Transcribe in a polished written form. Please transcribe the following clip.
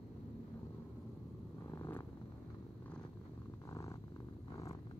(no speech)